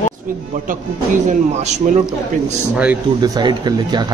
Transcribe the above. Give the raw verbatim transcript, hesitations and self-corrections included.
With butter cookies and marshmallow toppings. भाई तू decide कर ले क्या।